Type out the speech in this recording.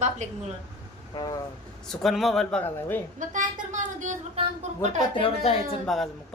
बापलेक मिळून. सुखान मोबाईल बघायला होय. मग काय तर माणूस दिवसभर काम करून कंटाळा वर पत्र्यावर जायचं आणि बघायचं मग.